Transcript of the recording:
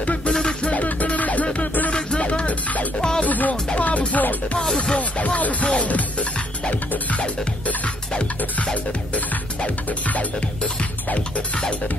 All before, all before, all before, all before.